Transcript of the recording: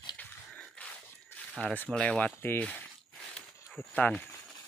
Harus melewati hutan.